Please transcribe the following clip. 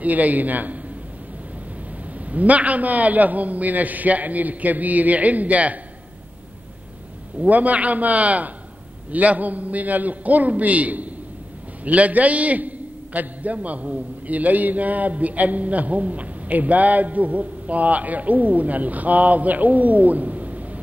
إلينا مع ما لهم من الشأن الكبير عنده، ومع ما لهم من القرب لديه، قدمهم إلينا بأنهم عباده الطائعون الخاضعون.